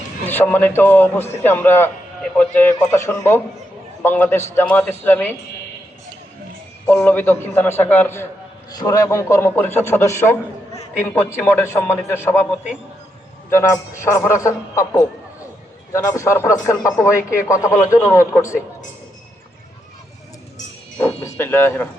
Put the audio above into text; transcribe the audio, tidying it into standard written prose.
সম্মানিত উপস্থিতি, আমরা এ পর্যায়ে কথা শুনব বাংলাদেশ জামায়াতে ইসলামী পল্লবী দক্ষিণ থানা শাখার শুরা এবং কর্মপরিষদ সদস্য, 3 পশ্চিম ওয়ার্ডের সম্মানিত সভাপতি জনাব সরফরাজ খান পাপ্পু। জনাব সরফরাজ খান পাপ্পু ভাইকে কথা বলার জন্য অনুরোধ করছি। বিসমিল্লাহির।